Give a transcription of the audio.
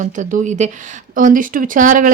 ಇದೆ. ಒಂದಿಷ್ಟು ವಿಚಾರಗಳ.